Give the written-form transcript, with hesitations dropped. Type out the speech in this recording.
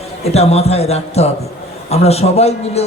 এটা মাথায় রাখতে হবে। আমরা সবাই মিলে।